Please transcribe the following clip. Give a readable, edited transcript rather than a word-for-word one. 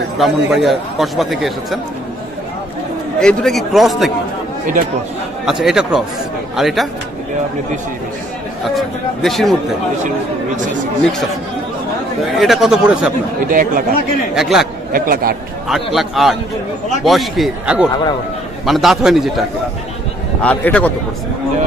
ব্রাহ্মণবাড়িয়া কসবা থেকে এসেছেন। এই দুটো কি ক্রস নাকি? এটা ক্রস। আচ্ছা, এটা ক্রস। আর এটা? এটা আপনি দেশি মিক্স। আচ্ছা, দেশির মধ্যে দেশির মধ্যে মিক্স আছে। মিক্স আছে। তো এটা কত পড়েছে আপনার? এটা 1 লাখ 8। 1 লাখ? 1 লাখ 8। 8 লাখ 8। বয়স কি আগর? মানে দাঁত হয়নি যেটাকে। আর এটা কত পড়েছে?